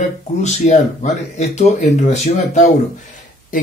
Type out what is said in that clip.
Crucial, ¿vale? Esto en relación a Tauro.